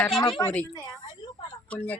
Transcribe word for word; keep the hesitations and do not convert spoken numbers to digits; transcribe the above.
Dharmapuri Punya.